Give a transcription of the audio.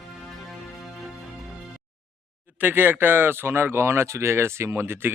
থেকে একটা সোনার গহনা চুরি হয়ে গেছে শিব মন্দির থেকে।